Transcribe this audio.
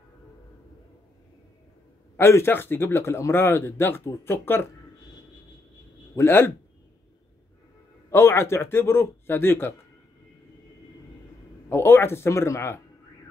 اي شخص يجيب لك الأمراض، الضغط والسكر والقلب، اوعى تعتبره صديقك أو اوعى تستمر معاه.